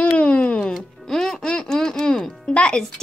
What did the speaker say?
That is